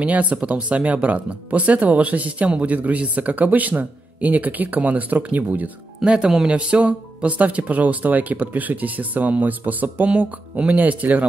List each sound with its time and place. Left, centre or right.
0.0 s speech: right
6.0 s speech: right